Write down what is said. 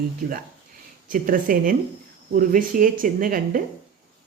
അറിയിക്കുക. ചിത്രസേനൻ ഉർവശിയെ ചെന്ന് കണ്ട്.